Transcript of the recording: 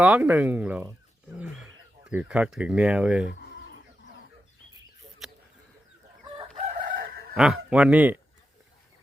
21เหรอ ถือคักถึงแน่เว้ย อ่ะวันนี้